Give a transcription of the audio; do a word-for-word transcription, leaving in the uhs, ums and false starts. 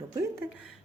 Робити.